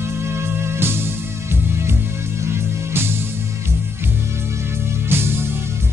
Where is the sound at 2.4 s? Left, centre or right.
Right.